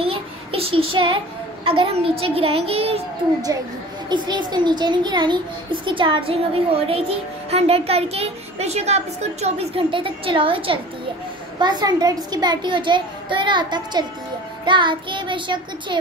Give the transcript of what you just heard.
है, ये शीशा है, अगर हम नीचे गिराएंगे ये टूट जाएगी, इसलिए इसको नीचे नहीं गिरानी। इसकी चार्जिंग अभी हो रही थी 100 करके, बेशक आप इसको 24 घंटे तक चलाओ चलती है। बस 100 इसकी बैटरी हो जाए तो ये रात तक चलती है। रात के बेशक 6।